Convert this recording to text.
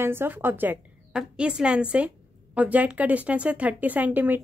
Lens of object. अब इस lens से ऑब्जेक्ट का डिस्टेंस है 30 सेंटीमीटर।